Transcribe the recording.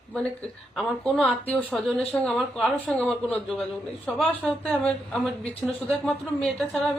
মানে আমার কোনো আত্মীয় স্বজনের সঙ্গে, আমার কারোর সঙ্গে আমার কোনো যোগাযোগ নেই। সবার সাথে আমার আমার বিচ্ছিন্ন, শুধু একমাত্র মেয়েটা ছাড়া আমি।